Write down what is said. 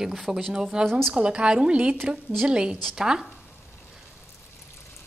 Ligo o fogo de novo, nós vamos colocar 1 litro de leite, tá?